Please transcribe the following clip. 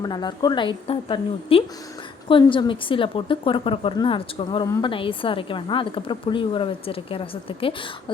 நல்லாயிருக்கும். லைட்டாக தண்ணி ஊற்றி கொஞ்சம் மிக்சியில் போட்டு கொர கொர கொரன்னு அரைச்சிக்கோங்க. ரொம்ப நைஸாக அரைக்க வேணாம். அதுக்கப்புறம் புளி ஊற வச்சுருக்கேன் ரசத்துக்கு.